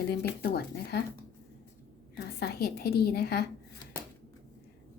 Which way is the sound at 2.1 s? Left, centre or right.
Left.